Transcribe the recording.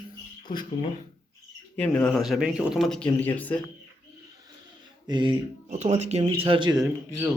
Kuşkumu yemlik arkadaşlar. Benimki otomatik yemlik hepsi. Otomatik yemliği tercih ederim. Güzel.